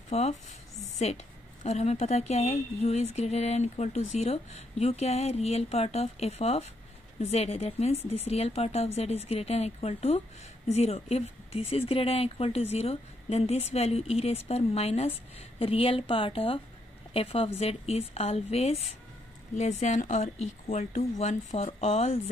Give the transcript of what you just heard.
Of z. और हमें पता क्या है, u is greater than equal to 0। U क्या है, real part of f of z है। That means this real part of z is greater than equal to 0. If this is greater than equal to 0, then this value e raised per minus real part of f of z is always less than or equal to 1 for all z.